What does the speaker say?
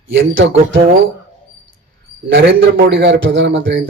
ఎంత గొప్పవో నరేంద్ర మోడీ గారు ప్రధానమంత్రి అయిన.